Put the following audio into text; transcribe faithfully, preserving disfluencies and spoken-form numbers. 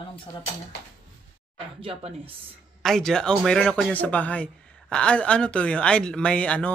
Anong sarap niya? Ah, Japanese. Ay, ja, oh, mayroon ako niyan sa bahay. Ah, ah, ano to yun? Ay, may ano,